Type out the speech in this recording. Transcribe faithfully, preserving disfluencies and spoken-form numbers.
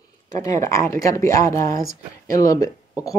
Got to have the iodine. Got to be iodized and a little bit of corn.